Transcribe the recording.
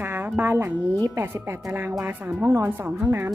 บ้านหลังนี้ 88 ตารางวา 3 ห้องนอน 2 ห้องน้ำ